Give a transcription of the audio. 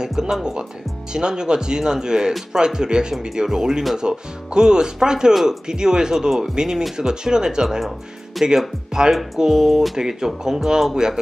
끝난 것 같아요. 지난주가 지지난주에 스프라이트 리액션 비디오를 올리면서 그 스프라이트 비디오에서도 미니밍스가 출연했잖아요. 되게 밝고 되게 좀 건강하고 약간.